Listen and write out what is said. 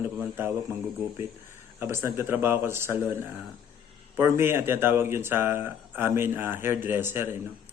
Ano pa man tawag, manggugupit. Basta nagtatrabaho ka sa salon, for me, at tinatawag yun sa amin, hairdresser, eh, no?